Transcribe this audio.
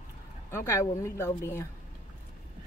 Okay, well, meatloaf then.